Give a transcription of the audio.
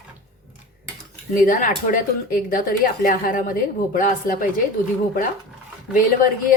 निदान आठवड्यातून एकदा तरी आपल्या आहारामध्ये भोपळा असला पाहिजे. दुधी भोपळा वेलवर्गीय.